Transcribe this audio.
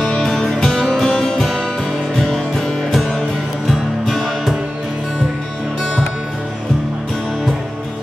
(no speech)